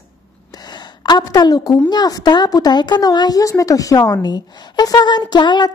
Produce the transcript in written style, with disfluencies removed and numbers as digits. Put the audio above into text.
Απ' τα λουκούμια αυτά που τα έκανε ο Άγιος με το χιόνι, έφαγαν κι άλλα.